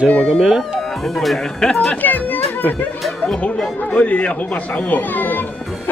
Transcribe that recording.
仔話緊咩咧？好過癮，我好嗰嘢又好抹手喎。